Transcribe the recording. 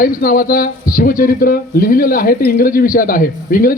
Times नावाचा शिवचरित्र लिहिलेलं आहे, ते इंग्रजी विषयात आहे. इंग्रजी.